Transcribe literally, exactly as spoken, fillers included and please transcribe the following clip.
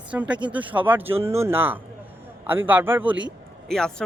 আশ্রমটা কিন্তু সবার জন্য না। আমি বারবার বলি, এই আশ্রম।